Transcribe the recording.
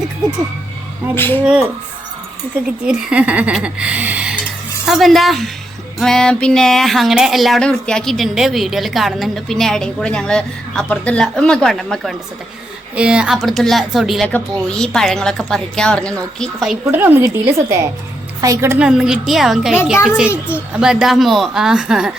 Hello. അപ്പം എന്താ, പിന്നെ അങ്ങനെ എല്ലാവരും വൃത്തിയാക്കിയിട്ടുണ്ട്, വീഡിയോയിൽ കാണുന്നുണ്ട്. പിന്നെ ഇടയിൽ കൂടെ ഞങ്ങൾ അപ്പുറത്തുള്ള, ഉമ്മക്ക് വേണ്ട, ഉമ്മക്ക് വേണ്ട സത്തെ, അപ്പുറത്തുള്ള തൊടിയിലൊക്കെ പോയി പഴങ്ങളൊക്കെ പറിക്കാൻ പറഞ്ഞു നോക്കി. ഫൈക്കൂട്ടനൊന്നും കിട്ടിയില്ല സത്തേ, ഫൈക്കൂട്ടനൊന്നും കിട്ടി, അവൻ കഴിക്കുകയൊക്കെ ചെയ്തു. ബദാമോ? ആ.